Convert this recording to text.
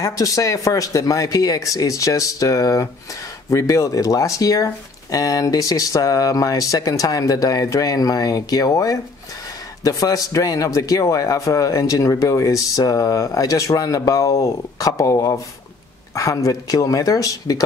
I have to say first that my PX is just rebuilt it last year, and this is my second time that I drain my gear oil. The first drain of the gear oil after engine rebuild is I just run about a couple of hundred kilometers.